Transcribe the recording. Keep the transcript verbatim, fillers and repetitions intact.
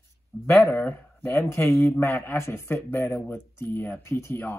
Better, the M K E mag actually fit better with the uh, P T R.